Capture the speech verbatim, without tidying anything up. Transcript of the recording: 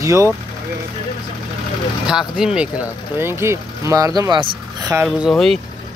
Диёр тақдим мекунанд, то ин ки мардум аз харбузаҳои.